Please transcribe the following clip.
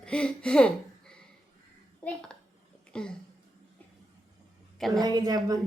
കണ്ടോ? പിള്ളേക്ക്.